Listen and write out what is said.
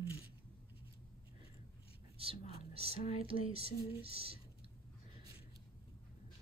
Put some on the side laces.